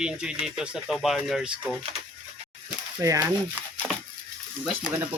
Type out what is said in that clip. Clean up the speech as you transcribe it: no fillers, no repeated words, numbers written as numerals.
Enjoy dito sa to burners ko. Ayan. Guys, maganda po.